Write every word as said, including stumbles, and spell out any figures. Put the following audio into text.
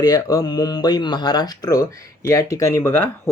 पर्याय अ मुंबई महाराष्ट्र या ठिकाणी बघा.